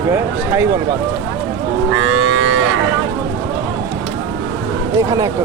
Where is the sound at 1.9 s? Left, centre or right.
Right.